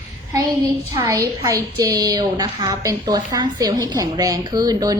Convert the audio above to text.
ให้ใช้ไพรเจลนะคะ เป็นตัวสร้างเซลล์ให้แข็งแรงขึ้นโดย